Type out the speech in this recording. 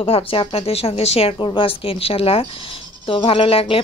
ভাবছি আপনাদের সঙ্গে শেয়ার করবো আজকে ইনশাল্লাহ। তো ভালো লাগলে।